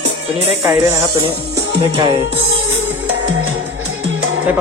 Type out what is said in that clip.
ตัวนี้ได้ไกลด้วยนะครับ ตัวนี้ได้ไกล ได้